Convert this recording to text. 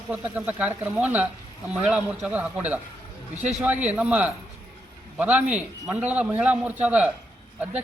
ಕೊಡ್ತಕ್ಕಂಥ ಕಾರ್ಯಕ್ರಮವನ್ನು ನಮ್ಮ ಮಹಿಳಾ ಮೋರ್ಚಾದವರು ಹಾಕೊಂಡಿದ್ದಾರೆ. ವಿಶೇಷವಾಗಿ ನಮ್ಮ ಬದಾಮಿ ಮಂಡಲದ ಮಹಿಳಾ ಮೋರ್ಚಾದ ಅಧ್ಯಕ್ಷ.